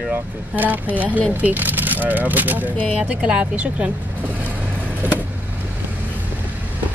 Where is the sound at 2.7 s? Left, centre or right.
Centre.